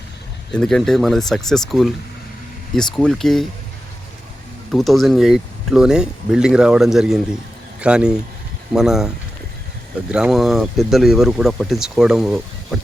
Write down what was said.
ఎందుకంటే మనది success school. ఈ స్కూల్కి 2008లోనే బిల్డింగ్ రావడం జరిగింది. కానీ మన గ్రామ పెద్దలు ఎవరు కూడా పట్టించుకోవడం.